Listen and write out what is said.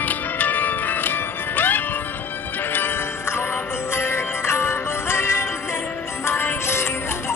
Cobbler, cobbler, mend my shoe.